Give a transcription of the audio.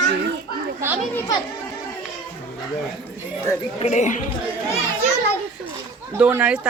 तर इकडे 2-2.5.